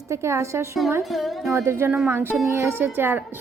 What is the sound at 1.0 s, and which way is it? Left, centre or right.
Speech, centre.